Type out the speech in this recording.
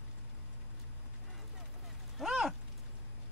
Ah!